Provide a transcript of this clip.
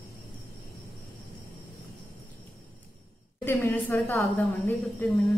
15 minutes వరకు ఆగుదామండి. 15 minutes.